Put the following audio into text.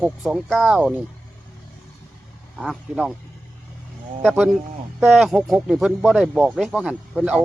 629 นี่ อ่ะพี่น้อง แต่เพิ่นแต่66นี่เพิ่นบ่ได้บอกเด้เพราะงั้นเพิ่นเอา